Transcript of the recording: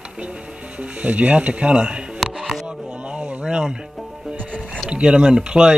Because you have to kind of woggle them all around to get them into play.